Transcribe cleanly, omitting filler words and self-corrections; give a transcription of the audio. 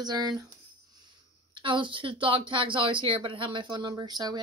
Zern. His dog tag's always here, but it had my phone number, so we